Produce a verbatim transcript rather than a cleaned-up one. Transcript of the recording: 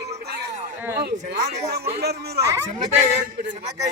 ఉండలేరు మీరు.